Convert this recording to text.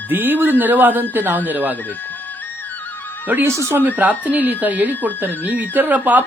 ದೇವರು ನೆರವಾದಂತೆ ನಾವು ನೆರವಾಗಬೇಕು. ನೋಡಿ, ಯೇಸುಸ್ವಾಮಿ ಪ್ರಾರ್ಥನೆಯಲ್ಲಿ ಈ ತರ ಹೇಳಿಕೊಡ್ತಾರೆ, ನೀವು ಇತರರ ಪಾಪ.